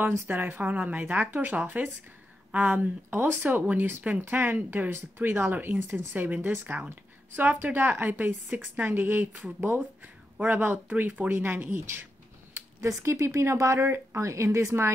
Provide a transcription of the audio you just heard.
That I found on my doctor's office. Also, when you spend 10, there is a $3 instant saving discount. So after that, I paid $6.98 for both, or about $3.49 each. The Skippy peanut butter in this my